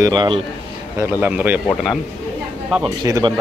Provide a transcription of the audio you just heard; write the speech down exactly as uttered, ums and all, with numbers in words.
இறால் அதெல்லாம் நிறைய போட்டு நான் பாப்போம் செய்து.